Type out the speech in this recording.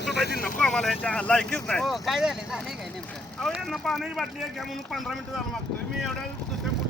सुटायची नको आम्हाला, यांच्या लायकीच नाही. हो, काय झालं? झालंय काय नेमकं? अहो, यांना पाण्याची बाटली एक घ्या म्हणून 15 मिनिटं झालं मागतोय मी. एवढ्या दुसऱ्या.